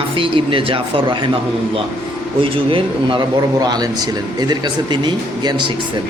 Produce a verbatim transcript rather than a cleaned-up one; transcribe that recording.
নাফি ইবনে জাফর রাহেমাহুল্লাহ, ওই যুগের ওনারা বড় বড় আলেম ছিলেন, এদের কাছে তিনি জ্ঞান শিখছেন।